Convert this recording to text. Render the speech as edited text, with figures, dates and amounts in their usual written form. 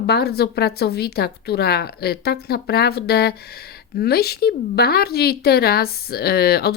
Bardzo pracowita, która tak naprawdę myśli bardziej teraz o